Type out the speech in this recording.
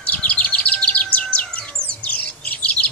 (no speech)